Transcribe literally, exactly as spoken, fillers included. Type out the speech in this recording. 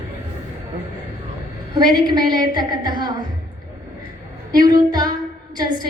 ವೇದಿಕೆ ಮೇಲೆ ಇರ್ತಕ್ಕಂತಹ ನಿವೃತ್ತ ಜಸ್ಟಿಸ್.